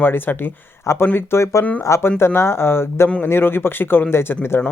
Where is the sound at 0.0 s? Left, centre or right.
Left.